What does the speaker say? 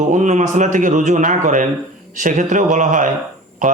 অন্য মাসলা থেকে রুজু না করেন, সেক্ষেত্রেও বলা হয়।